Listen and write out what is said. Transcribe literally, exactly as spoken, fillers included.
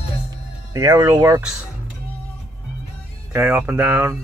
The aerial works. Okay, up and down.